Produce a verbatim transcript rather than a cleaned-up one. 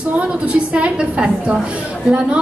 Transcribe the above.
Sono, tu ci sei, perfetto. La